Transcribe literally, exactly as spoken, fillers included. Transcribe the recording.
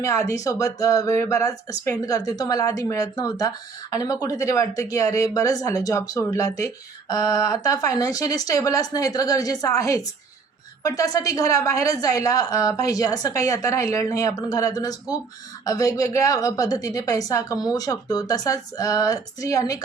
मी आधीसोबत वेळ बराच स्पेंड करते, तो मला आधी मिळत नव्हता आणि मग कुठेतरी वाटतं की अरे, बरं झालं जॉब सोडला ते. आता फायनान्शियली स्टेबल असणं हे तर गरजेचं आहेच, पण त्यासाठी घराबाहेरच जायला पाहिजे असं काही आता राहिलेलं नाही. आपण घरातूनच खूप वेगवेगळ्या पद्धतीने पैसा कमवू शकतो. तसाच स्त्रियांनी.